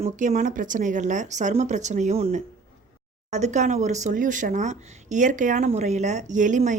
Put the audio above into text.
முக்கியமான பிரச்சனைகளில் சரும பிரச்சனையும் ஒன்று. அதுக்கான ஒரு சொல்யூஷனாக இயற்கையான முறையில் எளிமை.